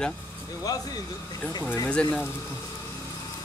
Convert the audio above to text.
Wazinze. Ariko bimeze nabi ariko.